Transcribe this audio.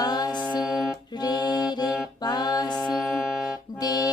সু রে রে পা সু দে।